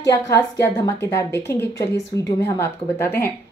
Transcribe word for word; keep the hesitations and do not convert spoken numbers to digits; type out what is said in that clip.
क्या खास, क्या धमाकेदार देखेंगे, चलिए इस वीडियो में हम आपको बताते हैं।